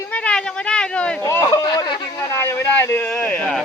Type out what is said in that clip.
ไม่ได้ยังไม่ได้เลย โอ้โหเด็กหญิงมานายังไม่ได้เลยอ่ะ